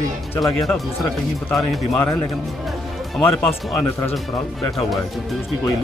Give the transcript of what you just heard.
चला गया था, दूसरा कहीं बता रहे हैं बीमार है, लेकिन हमारे पास को अनऑथराइज्ड फिलहाल बैठा हुआ है क्योंकि उसकी कोई।